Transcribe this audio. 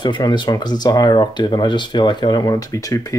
Filter on this one because it's a higher octave and I just feel like I don't want it to be too